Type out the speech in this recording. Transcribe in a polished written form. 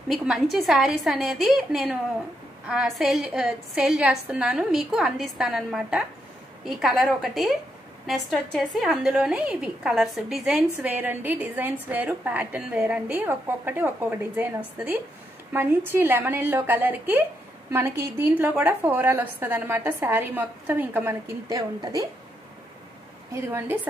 మీకు మంచి శారీస్ అనేది నేను సేల్ చేస్తున్నాను, మీకు అందిస్తానన్నమాట. ఈ కలర్ ఒకటి, నెక్స్ట్ వచ్చేసి అందులోనే ఇవి కలర్స్, డిజైన్స్ వేరండి, డిజైన్స్ వేరు, ప్యాటర్న్ వేరండి. ఒక్కొక్కటి ఒక్కొక్క డిజైన్ వస్తుంది. మంచి లెమన్ ఎల్లో కలర్కి మనకి దీంట్లో కూడా ఫ్లోరల్ వస్తుంది అనమాట. శారీ మొత్తం ఇంకా మనకి ఇంతే ఉంటుంది. ఇదిగోండి.